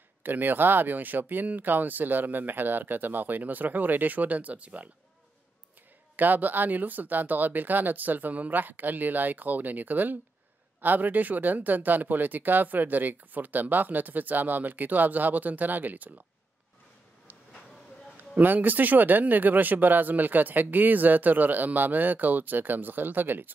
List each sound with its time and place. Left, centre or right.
0.2 s speech: right
6.1 s speech: right
18.1 s speech: right